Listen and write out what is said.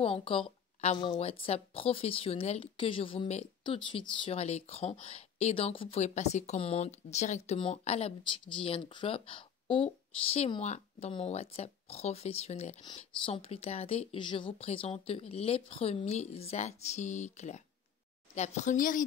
Ou encore à mon WhatsApp professionnel que je vous mets tout de suite sur l'écran. Et donc, vous pourrez passer commande directement à la boutique Diane Club ou chez moi dans mon WhatsApp professionnel. Sans plus tarder, je vous présente les premiers articles. La première